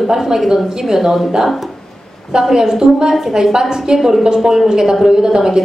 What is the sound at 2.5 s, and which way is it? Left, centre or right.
A woman's voice, centre.